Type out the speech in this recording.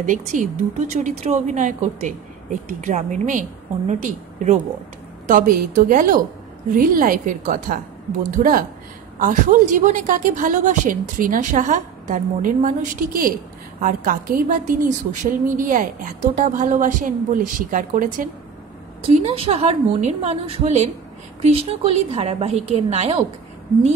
দেখছি দুটো চরিত্র অভিনয় করতে, একটি গ্রামের মেয়ে, অন্যটি রোবট। তবে এ তো গেল রিল লাইফের কথা। বন্ধুরা, আসল জীবনে কাকে ভালোবাসেন তৃণা সাহা? তার মনের মানুষটিকে? আর কাকেই বা তিনি সোশ্যাল মিডিয়ায় এতটা ভালোবাসেন বলে স্বীকার করেছেন? তৃণা সাহার মনের মানুষ হলেন কৃষ্ণকলি ধারাবাহিকের নায়ক।